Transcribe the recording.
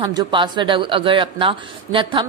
हम जो पासवर्ड अगर अपना या थंब।